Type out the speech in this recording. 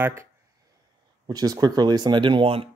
Which is quick release, and I didn't want